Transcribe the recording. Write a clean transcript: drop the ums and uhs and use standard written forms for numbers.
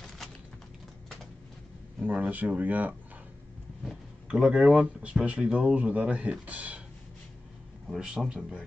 All right, let's see what we got. Good luck, everyone, especially those without a hit. Oh, there's something back.